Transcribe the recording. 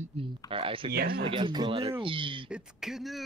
Alright, I successfully guessed the letter E. It's canoe.